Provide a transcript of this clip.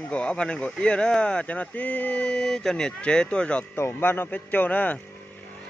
2021 đó, cho nó tí cho nhiệt chế tôi rõ tổ ba nó biết châu đó.